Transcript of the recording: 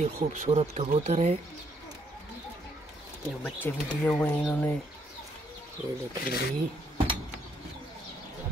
खूबसूरत कबूतर है, ये बच्चे भी दिए हुए हैं इन्होंने। ये देखें भाई।